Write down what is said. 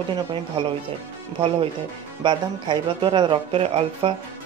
ଦିନ ପାଇଁ ଭଲ ହୋଇଥାଏ। ବାଦାମ ଖାଇବା ଦ୍ୱାରା ରକ୍ତରେ ଆଲଫା।